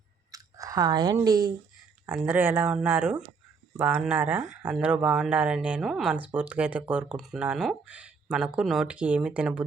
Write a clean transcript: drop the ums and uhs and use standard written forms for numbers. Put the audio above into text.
Hi అండి, అందరూ ఎలా ఉన్నారు? బాగున్నారా? అందరూ బాగుండాలని నేను మనస్ఫూర్తిగా అయితే కోరుకుంటున్నాను. మనకు నోటికి ఏమి తినబుద్ధి.